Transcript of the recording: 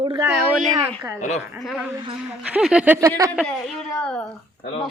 ಹುಡುಗ ಅವನೇ. ಹಲೋ. ಇವರು. ಹಲೋ.